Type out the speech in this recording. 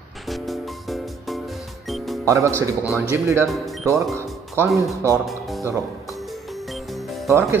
Aurobac City Pokemon Gym Leader, Roark, call me Roark the Rock. Roark is